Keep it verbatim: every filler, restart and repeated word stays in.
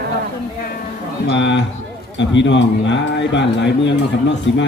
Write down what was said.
มา อ่ะพี่น้องหลายบ้านหลายเมืองเนาะครับเนาะสีมา